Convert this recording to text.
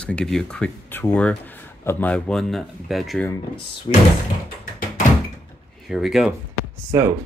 Just gonna give you a quick tour of my one bedroom suite. Here we go. So